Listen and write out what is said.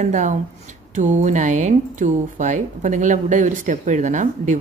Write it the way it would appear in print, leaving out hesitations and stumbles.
എന്താവും? 2925. അപ്പോൾ നിങ്ങൾ ഇവിടെ ഒരു സ്റ്റെപ്പ് എഴുതണം.